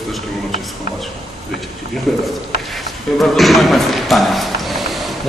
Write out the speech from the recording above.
Chusteczki możecie schować. Wiecie gdzie. Dziękuję bardzo. Dziękuję bardzo. Czy mają Państwo pytania?